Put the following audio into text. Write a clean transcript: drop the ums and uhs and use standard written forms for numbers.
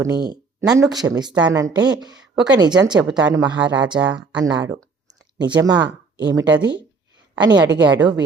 నన్ను క్షమిస్తానంటే ఒక నిజం చెబుతాను మహారాజా అన్నాడు. నిజమా? ఏమిటది అని అడిగాడు.